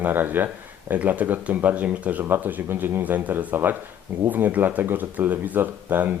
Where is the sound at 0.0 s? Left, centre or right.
Right.